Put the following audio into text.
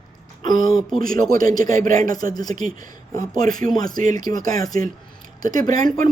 पुरुष लोक त्यांचे काही ब्रँड असतात, जसं की परफ्यूम असेल किंवा काय असेल, तर ते ब्रँड पण.